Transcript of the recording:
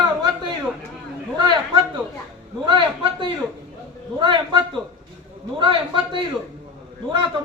165, 170, 175, 180, 185, 190.